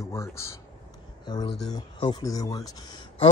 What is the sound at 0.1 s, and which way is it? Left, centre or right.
Speech, centre.